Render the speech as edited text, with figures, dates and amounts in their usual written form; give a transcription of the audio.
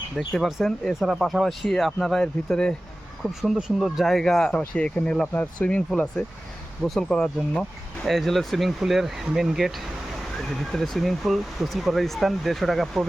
দেখতে পাচ্ছেন। এছাড়া পাশাপাশি আপনারা এর ভিতরে খুব সুন্দর সুন্দর জায়গা, পাশাপাশি এখানে হলো আপনার সুইমিং পুল আছে গোসল করার জন্য। এই হলো সুইমিং পুলের মেন গেট, ভিতরে সুইমিং পুল, গোসল করার স্থান, 150 টাকা প্রবেশ।